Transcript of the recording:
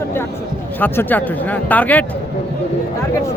67 68 না? টার্গেট?